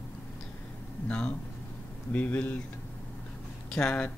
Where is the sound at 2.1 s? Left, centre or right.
Left.